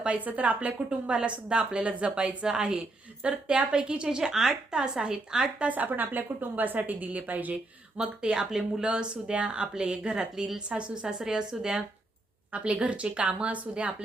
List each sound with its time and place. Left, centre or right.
0.3 s a woman's voice: right
2.5 s a woman's voice: centre
4.2 s a woman's voice: centre
5.5 s a woman's voice: right
7.9 s a woman's voice: right
12.5 s a woman's voice: right